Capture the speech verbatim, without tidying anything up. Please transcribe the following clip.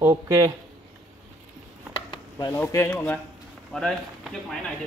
Ok. Vậy là ok nhé mọi người. Và đây, chiếc máy này thì.